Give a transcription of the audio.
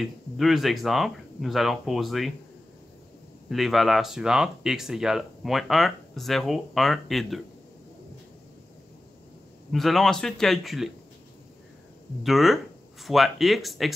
Deux exemples, nous allons poser les valeurs suivantes, x égale moins 1, 0, 1 et 2. Nous allons ensuite calculer 2 fois x